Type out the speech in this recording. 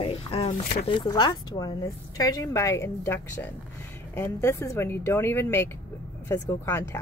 So there's the last one, is charging by induction. And this is when you don't even make physical contact.